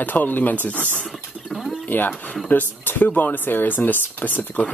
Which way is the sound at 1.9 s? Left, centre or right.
Left.